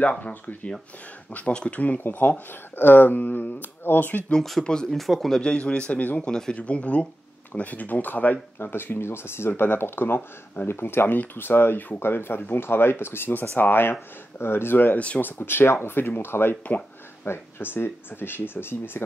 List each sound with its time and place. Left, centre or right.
0.2 s speech: left
1.3 s a man's voice: left
4.8 s speech: centre
5.4 s a man's voice: left
6.2 s speech: centre
6.5 s a man's voice: left
8.5 s speech: left
16.6 s a sound: left
17.3 s speech: left